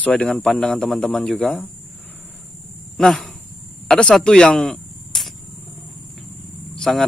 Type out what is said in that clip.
Sesuai dengan pandangan teman-teman juga. Nah, ada satu yang sangat